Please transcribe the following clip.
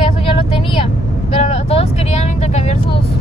Eso ya lo tenía, pero todos querían intercambiar sus